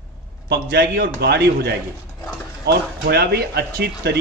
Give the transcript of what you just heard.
पक जाएगी और गाढ़ी हो जाएगी और खोया भी अच्छी तरीके।